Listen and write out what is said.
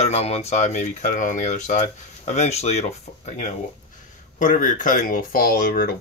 Cut it on one side, maybe cut it on the other side. Eventually it'll, you know, whatever you're cutting will fall over, it'll